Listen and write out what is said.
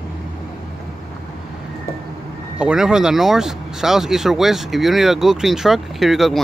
Our name from the north, south, east, or west. If you need a good clean truck, here you got one.